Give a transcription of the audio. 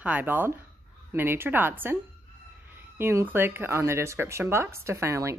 Piebald Miniature Dachshund. You can click on the description box to find a link